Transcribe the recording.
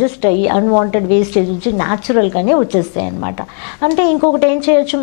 Just అయ్యి unwanted wastage నుంచి న్యాచురల్గానే వచ్చేస్తాయి అన్నమాట. అంటే ఇంకొకటి ఏం చేయొచ్చు?